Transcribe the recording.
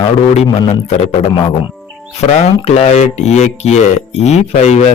நாடோடி மன்னன் திரைப்படமாகும். Prank Lloyd இயக்கிய E5.